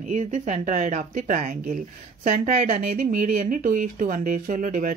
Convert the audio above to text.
Is the centroid of the triangle. Centroid అనేది మీడియన్ని 2:1 రేషియోలో divide.